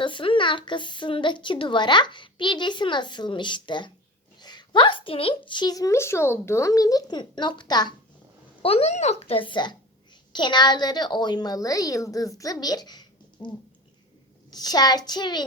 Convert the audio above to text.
Odasının arkasındaki duvara bir resim asılmıştı. Vasti'nin çizmiş olduğu minik nokta. Onun noktası. Kenarları oymalı yıldızlı bir çerçevenin.